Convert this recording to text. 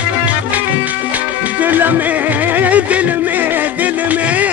دل ۾ دل ۾ دل ۾.